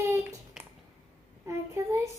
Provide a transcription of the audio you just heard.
Arkadaşlar.